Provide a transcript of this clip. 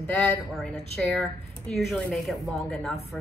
Bed or in a chair. You usually make it long enough for